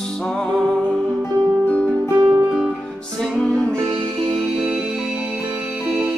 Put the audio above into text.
Song. Sing me.